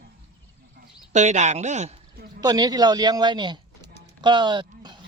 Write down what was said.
เตยด่างเด้อ ต้นนี้ที่เราเลี้ยงไว้นี่ ก็